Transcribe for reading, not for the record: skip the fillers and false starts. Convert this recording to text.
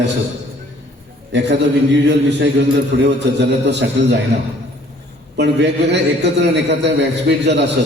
आसत, एखादो इंडिविज्युअल विशय घेवन जर फुडें वचत जाल्यार तो सेटल जायना. पण वेगवेगळे एकत्र येवन एखादें व्यासपीठ जर आसत.